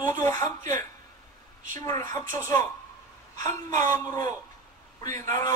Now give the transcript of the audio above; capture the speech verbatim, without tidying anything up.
모두 함께 힘을 합쳐서 한 마음으로 우리나라.